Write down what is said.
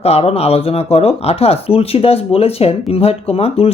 কারণ আলোচনা করো। 28, তুলসীদাস বলেছেন ইনভার্টেড কমা।